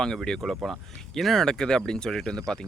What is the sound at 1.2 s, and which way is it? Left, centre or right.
Speech, centre.